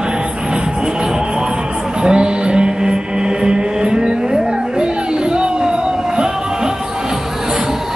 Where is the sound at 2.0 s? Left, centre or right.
Right.